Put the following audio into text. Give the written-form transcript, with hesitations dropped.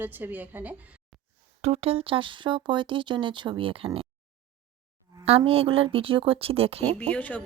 ছবি এখানে। টোটাল 435 জনের ছবি এখানে। আমি এগুলোর ভিডিও করছি দেখে। টিভিও সব।